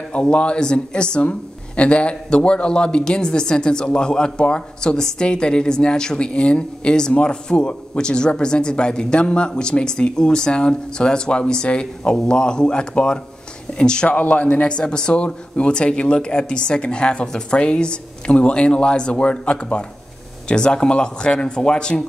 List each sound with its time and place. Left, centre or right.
0.1 s a man's voice: left
14.0 s a man's voice: left